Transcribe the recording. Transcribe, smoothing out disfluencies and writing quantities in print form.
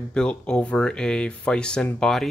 Built over a Phicen body.